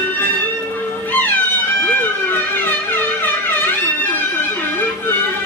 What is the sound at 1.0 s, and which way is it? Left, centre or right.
Cat, left.